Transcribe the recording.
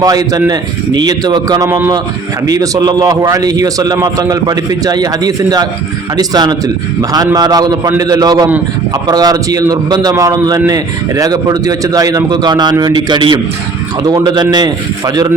തന്നെ നിയ്യത്ത് വെക്കണമെന്ന് ഹബീബ് സല്ലല്ലാഹു അലൈഹി വസല്ലമ തങ്ങൾ പഠിപ്പിച്ച ഈ ഹദീസിന്റെ അടിസ്ഥാനത്തിൽ മഹാന്മാരാകുന്ന പണ്ഡിത ലോകം അപ്രകാരം ചെയ്യൽ നിർബന്ധമാണെന്ന് തന്നെ രേഖപ്പെടുത്തി വെച്ചതായി നമുക്ക് കാണാൻ വേണ്ടി കഴിയും. അതുകൊണ്ട് തന്നെ ഫജ്റിന്റെ